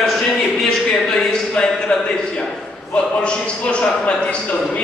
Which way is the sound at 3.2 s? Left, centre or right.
Left.